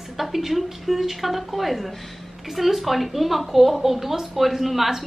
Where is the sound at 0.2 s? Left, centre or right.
Centre.